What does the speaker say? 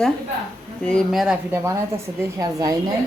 তো এই মেরা পিঠা বানাইতেছে দেখে আর যাই নাই।